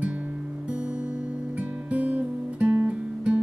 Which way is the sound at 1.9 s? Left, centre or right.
Right.